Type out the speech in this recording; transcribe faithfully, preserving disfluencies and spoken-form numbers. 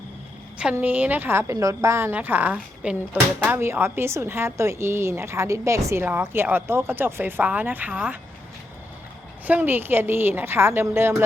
คันนี้นะคะเป็นรถบ้านนะคะ เป็น Toyota Vios ปี ศูนย์ห้า ตัว E นะคะ ดิสเบรกสี่ล้อ เกียร์ออโต้กระจกไฟฟ้านะคะ เครื่องดีเกียร์ดีนะคะ เดิมๆ